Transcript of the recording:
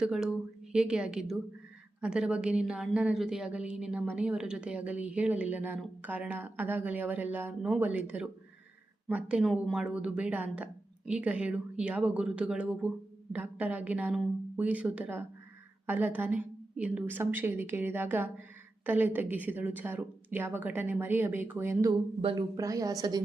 ಗುರುತುಗಳು ಹೇಗೆ ಆಗಿದ್ದು? ಅದರ ಬಗ್ಗೆ ನಿನ್ನ ಅಣ್ಣನ ಜೊತೆಯಾಗಲಿ ನಿನ್ನ ಮನೆಯವರ ಜೊತೆಯಾಗಲಿ ಹೇಳಲಿಲ್ಲ ನಾನು. ಕಾರಣ ಅದಾಗಲೇ ಅವರೆಲ್ಲ ನೋವಲ್ಲಿದ್ದರು. ಮತ್ತೆ ನೋವು ಮಾಡುವುದು ಬೇಡ ಅಂತ. ಈಗ ಹೇಳು, ಯಾವ ಗುರುತುಗಳು ಅವು? ಡಾಕ್ಟರಾಗಿ ನಾನು ಊಹಿಸೋ ಥರ ಅಲ್ಲ ತಾನೆ ಎಂದು ಸಂಶಯದಿ ಕೇಳಿದಾಗ ತಲೆ ತಗ್ಗಿಸಿದಳು ಚಾರು. ಯಾವ ಘಟನೆ ಮರೆಯಬೇಕು ಎಂದು ಬಲು ಪ್ರಯಾಸದಿಂದ.